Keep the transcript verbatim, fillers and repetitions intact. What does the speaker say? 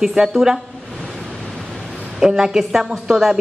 Legislatura en la que estamos todavía.